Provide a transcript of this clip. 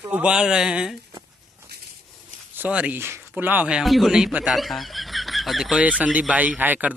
उबाल रहे हैं। सॉरी पुलाव है, हमको नहीं पता था। और देखो ये संदीप भाई हाय कर।